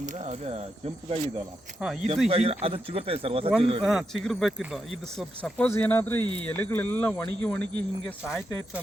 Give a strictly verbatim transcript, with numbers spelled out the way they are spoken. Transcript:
ಅಂದ್ರೆ ಅದೇ ಕೆಂಪಗಾಗಿದಲ್ಲ. ಹಾಂ, ಇದು ಕೆಂಪಗಾಗಿ ಅದು ಚಿಗುರ್ತೈತೆ ಸರ್, ಹೊಸ ಚಿಗುರು. ಒಂದು ಹಾಂ, ಚಿಗುರ್ಬೇಕಿದ್ದು. ಇದು ಸಪೋಸ್ ಏನಾದರೂ ಈ ಎಲೆಗಳೆಲ್ಲ ಒಣಗಿ ಒಣಗಿ ಹಿಂಗೆ ಸಾಯ್ತಾ ಇತ್ತು.